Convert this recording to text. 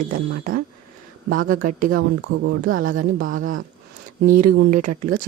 అనమాట. బాగా గట్టిగా వండుకోకూడదు, అలాగని బాగా నీరుగా ఉండేటట్లుగా.